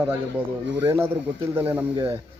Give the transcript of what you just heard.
ಆಗಿರ್ಬೋದು, ಇವರೇನಾದರೂ ಗೊತ್ತಿಲ್ಲದಲೇ ನಮಗೆ.